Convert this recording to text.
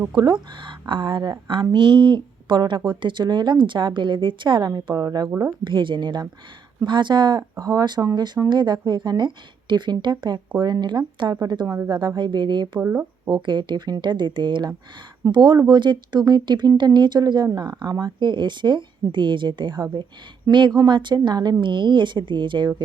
ঢুকলো আর আমি পরোটা করতে চলে এলাম, যা বেলে দিচ্ছে আর আমি পরোটাগুলো ভেজে নিলাম। ভাজা হওয়ার সঙ্গে সঙ্গে দেখো এখানে টিফিনটা প্যাক করে নিলাম। তারপরে তোমাদের দাদাভাই বেরিয়ে পড়লো, ওকে টিফিনটা দিতে এলাম। বলবো যে তুমি টিফিনটা নিয়ে চলে যাও, না, আমাকে এসে দিয়ে যেতে হবে। মেয়ে ঘুমাচ্ছে, নাহলে মেয়েই এসে দিয়ে যায় ওকে।